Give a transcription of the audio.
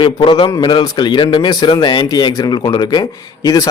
புரதம், மினரல்ஸ்கள் இரண்டுமே சிறந்த ஆன்டி ஆக்சிடென்ட்கள் கொண்டிருக்கு. இது.